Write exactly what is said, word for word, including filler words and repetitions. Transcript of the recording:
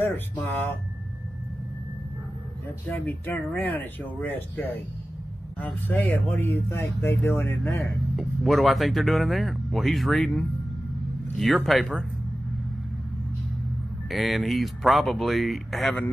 Better smile. Every time you turn around, it's your rest day. I'm saying, what do you think they doing in there? What do I think they're doing in there? Well, he's reading your paper, and he's probably having